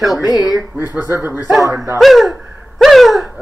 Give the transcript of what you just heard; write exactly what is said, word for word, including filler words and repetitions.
Killed me. We specifically saw him die.